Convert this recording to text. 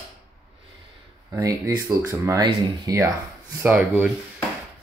I think this looks amazing here. So good.